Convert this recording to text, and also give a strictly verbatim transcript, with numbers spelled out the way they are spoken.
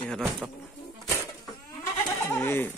Ya, rontok. Ini.